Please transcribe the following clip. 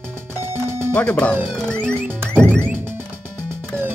Va che bravo!